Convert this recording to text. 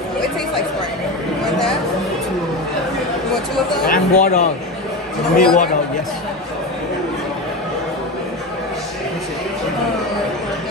It tastes like Sprite. You want that? You want two of those? And water. Me water, yes.